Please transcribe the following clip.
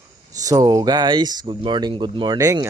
So guys, good morning, good morning.